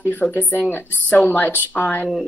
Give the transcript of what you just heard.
Be focusing so much on